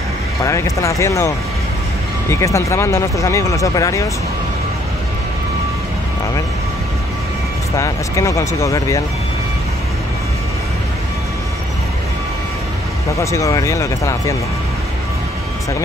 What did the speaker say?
Para ver qué están haciendo y qué están tramando nuestros amigos los operarios. A ver. Es que no consigo ver bien. No consigo ver bien lo que están haciendo.